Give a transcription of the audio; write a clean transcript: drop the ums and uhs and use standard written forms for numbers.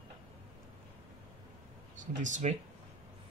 So this way.